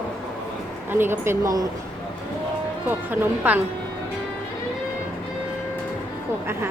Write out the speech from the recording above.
อันนี้ก็เป็นหมอง พวกขนมปัง พวกอาหาร